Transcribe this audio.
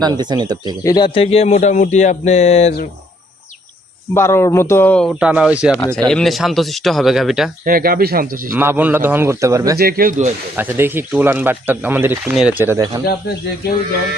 টানতেছেন এটার থেকে? এটা থেকে মোটামুটি আপনার 12-র মতো টানা হয়েছে আপনার। আচ্ছা, এমনি শান্তশিষ্ট হবে গাভীটা? হ্যাঁ, গাভী শান্তশিষ্ট। মা বোনরা দহন করতে পারবে? যে কেউ দোয়াই পারবে। আচ্ছা, দেখি একটু উলান বাটটা আমাদের একটু নেড়ে চেড়ে দেখান। এটা আপনি যে কেউ দহন।